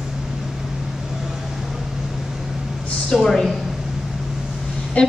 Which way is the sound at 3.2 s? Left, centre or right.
Centre.